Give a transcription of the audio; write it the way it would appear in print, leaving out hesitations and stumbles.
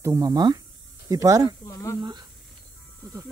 ¿Tu mamá? ¿Y para? Tu mamá.